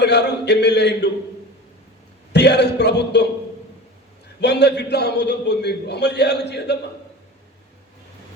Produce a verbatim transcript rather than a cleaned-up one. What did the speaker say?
గారు ఎమ్మెల్యే అయిండు, టిఆర్ఎస్ ప్రభుత్వం వంద ఫీట్ల ఆమోదం పొందిండు. అమలు చేయాలి, చేయదమ్మా.